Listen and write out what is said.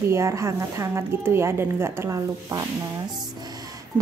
Biar hangat-hangat gitu ya dan nggak terlalu panas.